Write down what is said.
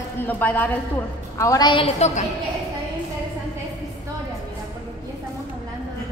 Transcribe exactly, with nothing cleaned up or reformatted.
Nos va a dar el tour. Ahora a ella le toca. Es que está bien interesante esta historia, mira, porque aquí estamos hablando de